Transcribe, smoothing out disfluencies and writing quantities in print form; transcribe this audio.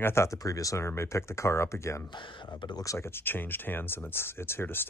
I thought the previous owner may pick the car up again, but it looks like it's changed hands and it's here to stay.